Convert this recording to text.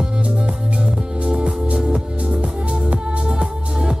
(no speech)